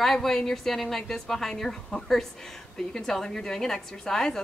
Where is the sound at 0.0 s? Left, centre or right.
Centre.